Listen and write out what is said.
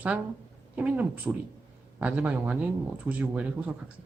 힘있는 목소리. 마지막 영화는 뭐 조지 오웰의 소설 각색.